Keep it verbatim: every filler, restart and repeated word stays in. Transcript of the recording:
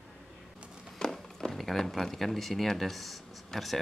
Ini kalian perhatikan di sini ada R C.